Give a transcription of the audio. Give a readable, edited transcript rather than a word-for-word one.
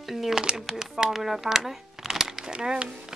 New improved formula apparently. Don't know.